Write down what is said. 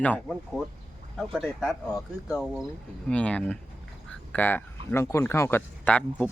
เนาะ มันขด เฮาก็ได้ตัดออกคือเก่า บ่มีประโยชน์ แม่น กะลางคนเขาก็ตัด